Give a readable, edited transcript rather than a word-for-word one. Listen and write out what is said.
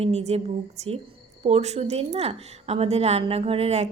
নিজে ভুগছি। পরশু দিন না আমাদের রান্নাঘরের এক